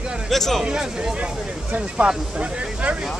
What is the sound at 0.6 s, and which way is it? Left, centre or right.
Speech, centre.